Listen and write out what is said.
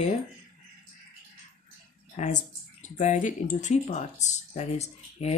Hair has divided into three parts, that is hair.